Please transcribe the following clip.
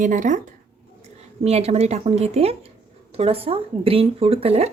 घेणार आहात. मी याच्यामध्ये टाकून घेते थोडासा green food colour.